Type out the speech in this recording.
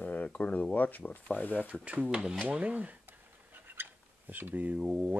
According to the watch, about 5 after 2 in the morning. This would be